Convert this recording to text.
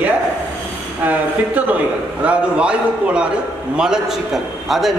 பித்த நோய்கள், அதாவது வாய்வு கோளாறு, மலச்சிக்கல், அதை